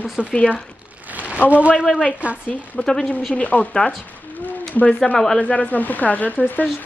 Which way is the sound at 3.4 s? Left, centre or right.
Left.